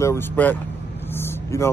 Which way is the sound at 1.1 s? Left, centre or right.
Centre.